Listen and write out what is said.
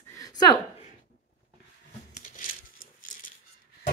So.